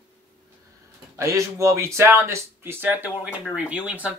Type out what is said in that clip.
As usual, we said on this, we said that we're going to be reviewing some.